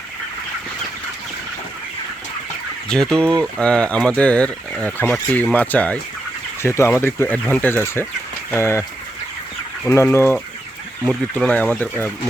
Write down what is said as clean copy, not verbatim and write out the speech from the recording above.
যেহেতু আমাদের খামারটি মাচায়, সেহেতু আমাদের একটু অ্যাডভান্টেজ আছে অন্যান্য মুরগির তুলনায়। আমাদের।